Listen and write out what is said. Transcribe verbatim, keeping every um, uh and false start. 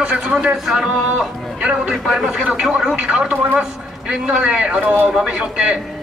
節分です。あのー、嫌なこといっぱいありますけど、今日から運気変わると思います。みんなで、あのー、豆拾って。